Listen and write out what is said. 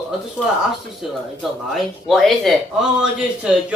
I just want to ask you something, you don't mind. What is it? I want you to.